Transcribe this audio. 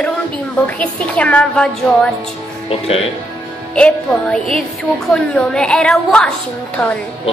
Era un bimbo che si chiamava George. Ok. E poi il suo cognome era Washington.